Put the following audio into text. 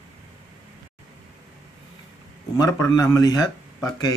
Umar pernah melihat pakai.